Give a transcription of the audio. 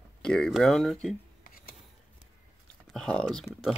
Gary Brown rookie. The